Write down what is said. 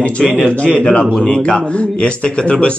Nicio energie de la bunica. Este că trebuie.